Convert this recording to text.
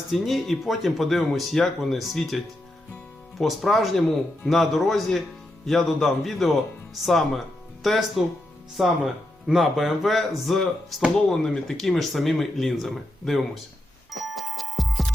Стіні, і потім подивимось, як вони світять по-справжньому на дорозі. Я додам відео саме тесту, саме на BMW з встановленими такими ж самими лінзами. Дивимося.